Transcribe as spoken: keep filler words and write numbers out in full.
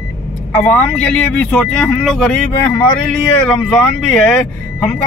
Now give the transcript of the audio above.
अवाम के लिए भी सोचें, हम लोग गरीब हैं, हमारे लिए रमज़ान भी है, हम।